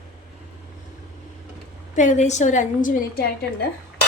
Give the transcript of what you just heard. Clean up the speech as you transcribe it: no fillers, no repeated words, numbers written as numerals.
ഇപ്പം ഏകദേശം ഒരു 5 മിനിറ്റ് ആയിട്ടുണ്ട്.